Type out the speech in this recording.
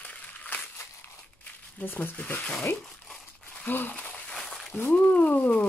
This must be the tray. Ooh.